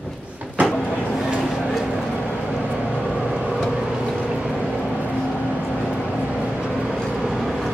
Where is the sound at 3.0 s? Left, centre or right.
Centre.